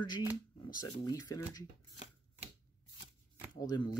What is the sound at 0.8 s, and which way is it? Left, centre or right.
Speech, centre.